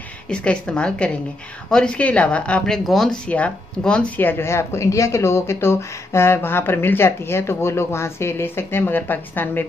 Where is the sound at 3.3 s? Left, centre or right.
Centre.